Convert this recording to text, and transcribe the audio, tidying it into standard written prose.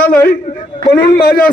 नाही, म्हणून माझ्या.